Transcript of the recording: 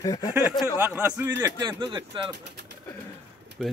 Bak nasıl biliyor kendi kuşlarını.